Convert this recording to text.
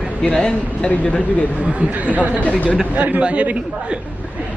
Kirain cari jodoh juga itu. Kalau saya cari jodoh, cari mbaknya deh.